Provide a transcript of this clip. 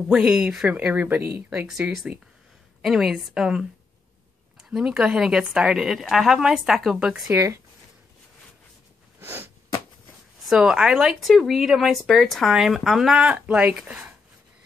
Away from everybody, like seriously. Anyways, let me go ahead and get started. I have my stack of books here. So I like to read in my spare time. I'm not like